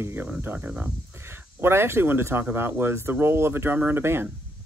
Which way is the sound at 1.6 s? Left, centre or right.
Right.